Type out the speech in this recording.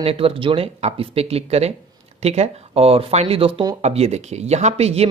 Network जोड़ें, आप इस पर क्लिक करें, ठीक है। और फाइनली दोस्तों अब ये देखिए यहाँ पे ये।